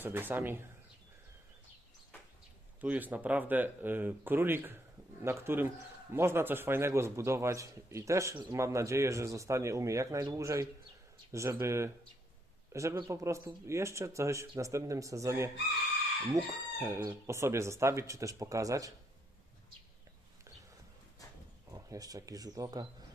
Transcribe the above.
Sobie sami. Tu jest naprawdę królik, na którym można coś fajnego zbudować i też mam nadzieję, że zostanie u mnie jak najdłużej, żeby po prostu jeszcze coś w następnym sezonie mógł po sobie zostawić, czy też pokazać. O, jeszcze jakiś rzut oka.